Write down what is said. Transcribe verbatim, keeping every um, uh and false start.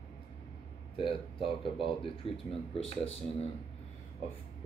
That talk about the treatment processing of.